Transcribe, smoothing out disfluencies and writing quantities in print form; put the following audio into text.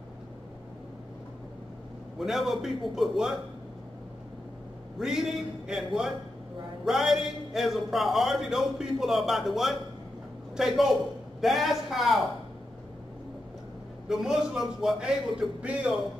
Whenever people put what? Reading and what? Writing as a priority, those people are about to what? Take over. That's how the Muslims were able to build.